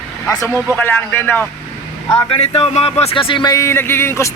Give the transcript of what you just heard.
Ah, sumubo ka lang din, no? Ah, ganito mga boss, kasi may nagiging